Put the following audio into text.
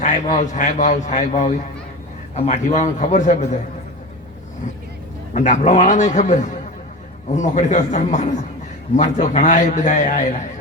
સાહેબ આવો, સાહેબ આવો, સાહેબ આવો. આ માટીવાળાને ખબર છે બધા, ડાબલાવાળાને ખબર છે. હું નોકરી કરતા મારે તો ઘણા એ બધા આવેલા છે.